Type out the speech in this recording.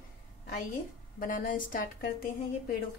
आइए बनाना स्टार्ट करते हैं ये पेड़ों।